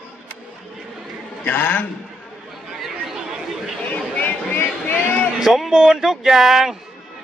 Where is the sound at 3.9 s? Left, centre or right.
Left.